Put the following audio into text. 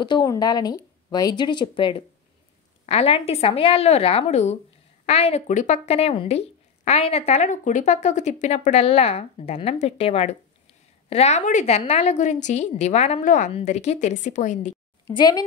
ఉండాలని వైద్యుడు చెప్పాడు. అలాంటి సమయాల్లో రాముడు ఆయన కుడిపక్కనే ఉండి ఆయన తలను కుడిపక్కకు తిప్పినప్పుడల్లా దన్నం పెట్టేవాడు. రాముడి దన్నాల గురించి దివానంలో అందరికీ తెలిసిపోయింది.